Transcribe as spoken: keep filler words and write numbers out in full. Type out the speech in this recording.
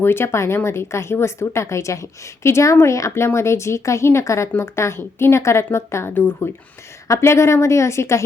आंघोळीच्या पाण्यामध्ये काही वस्तू टाकायच्या आहे की ज्यामुळे आपल्यामध्ये जी काही नकारात्मकता आहे ती नकारात्मकता दूर होईल. आपल्या घरामध्ये अशी काही.